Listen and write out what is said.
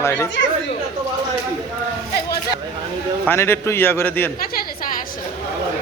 পানিটা একটু ইয়া করে দিয়েন।